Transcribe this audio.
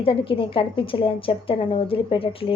ఇతనికి నేను కనిపించలే అని చెప్తే నన్ను వదిలిపెట్టట్లేదు.